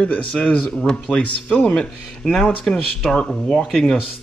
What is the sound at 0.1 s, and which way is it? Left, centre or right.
Speech, left.